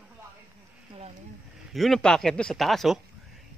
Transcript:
Wala na yan. Yun ang packet doon sa taas, oh.